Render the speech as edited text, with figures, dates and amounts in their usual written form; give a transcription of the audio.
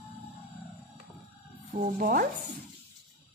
4 balls.